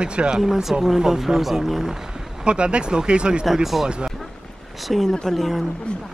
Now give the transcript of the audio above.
3 months ago na daw frozen yan. But the next location is beautiful as well. So yun na pala yun.